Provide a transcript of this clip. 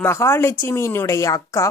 மகாலட்சுமியினுடைய அக்கா.